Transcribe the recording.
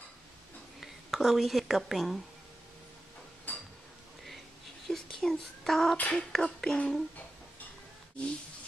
Chloe hiccuping. She just can't stop hiccuping.